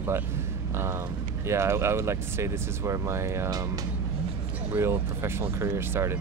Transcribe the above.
But yeah, I would like to say this is where my real professional career started.